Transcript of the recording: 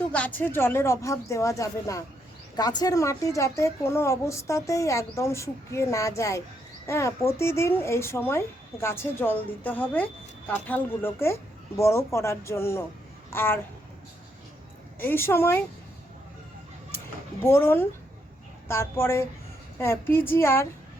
গাছে জলের অভাব দেওয়া যাবে না। গাছের মাটি যাতে কোনো অবস্থাতেই একদম শুকিয়ে না যায়। হ্যাঁ, প্রতিদিন এই সময় গাছে জল দিতে হবে কাঁঠালগুলোকে বড় করার জন্য। আর এই সময় বোরন, তারপরে পিজিআর।